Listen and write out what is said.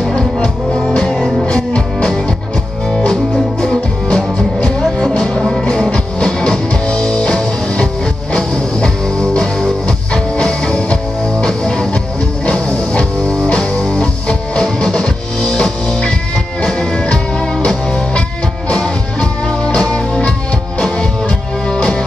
And the morning ends. Who can prove that together again?